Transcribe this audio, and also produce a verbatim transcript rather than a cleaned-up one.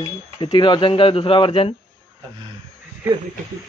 ऋतिक रोशन का दूसरा वर्जन।